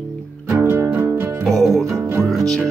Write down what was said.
All the witches.